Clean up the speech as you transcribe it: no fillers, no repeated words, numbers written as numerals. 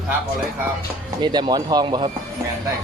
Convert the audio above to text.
ครับเอาเลยครับ มีแต่หมอนทองบ่ครับ แมนได้